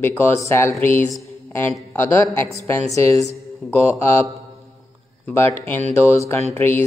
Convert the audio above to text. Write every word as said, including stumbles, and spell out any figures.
Because salaries and other expenses go up. But in those countries.